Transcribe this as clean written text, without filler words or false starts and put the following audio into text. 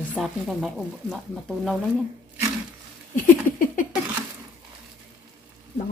Sa akin ka, matunaw lang yan.